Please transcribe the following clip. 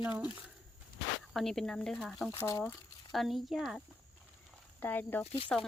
น้อง เอานี้เป็นน้ำด้วยค่ะ ต้องขออนุญาต ได้ดอกที่สอง